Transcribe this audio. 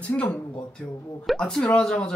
챙겨 먹는 것 같아요. 뭐 아침 일어나자마자.